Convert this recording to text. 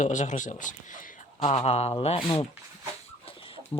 Загрузилось. Але, ну.